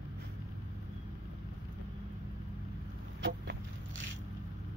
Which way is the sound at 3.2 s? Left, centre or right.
Right.